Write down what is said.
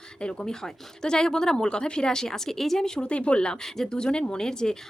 এরকমই হয়। তো যাই হোক বন্ধুরা, মূল কথায় ফিরে আসি। আজকে এই যে আমি শুরুতেই বললাম যে দুজনের মনের যে